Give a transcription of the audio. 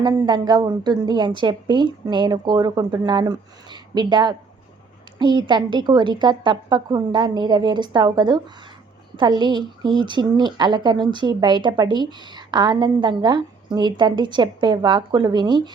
ఆనందంగా ఉంటుంది అని చెప్పి నేను కోరుకుంటున్నాను. బిడ్డ, ఈ తండ్రి కోరిక తప్పకుండా నెరవేరుస్తావు కదూ తల్లి. ఈ చిన్ని అలక నుంచి బయటపడి ఆనందంగా నీ తండ్రి చెప్పే వాక్కులు విని.